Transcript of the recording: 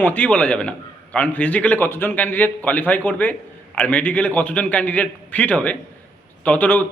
মতেই বলা যাবে না, কারণ ফিজিক্যালে কতজন ক্যান্ডিডেট কোয়ালিফাই করবে আর মেডিকেলে কতজন ক্যান্ডিডেট ফিট হবে ততটা।